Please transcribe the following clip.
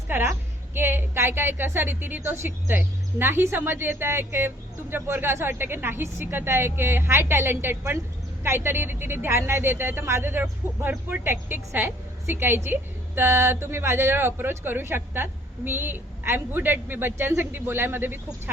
करा की काय काय कशा रीतीने तो शिकतोय. नाही समज येत आहे की तुमच्या पोरगा असं वाटतं की नाहीच शिकत आहे, की हाय टॅलेंटेड पण काहीतरी रीतीने ध्यान नाही देत आहे, तर माझ्याजवळ खूप भरपूर टॅक्टिक्स आहे शिकायची, तर तुम्ही माझ्याजवळ अप्रोच करू शकतात. I am good at, मी बच्चांसंगती बोलायमध्ये बी खूप छान.